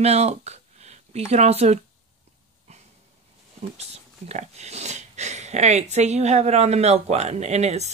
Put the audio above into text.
Milk. You can also, oops, okay. Alright, so you have it on the milk one, and it